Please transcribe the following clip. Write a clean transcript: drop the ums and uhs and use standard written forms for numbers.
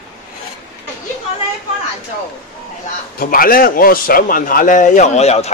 呢個咧波蘭做，係啦。同埋咧，我想問下咧，因為我又睇。